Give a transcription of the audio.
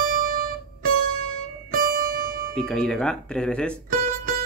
Picadita acá, tres veces.